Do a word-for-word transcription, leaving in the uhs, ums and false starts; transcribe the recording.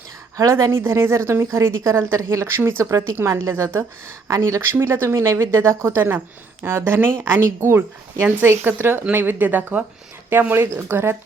हळद आणि धने जर तुम्ही खरेदी कराल तर हे लक्ष्मीचं प्रतीक मानलं जातं आणि लक्ष्मीला तुम्ही नैवेद्य दाखवताना धने आणि गूळ यांचं एकत्र नैवेद्य दाखवा, त्यामुळे घरात.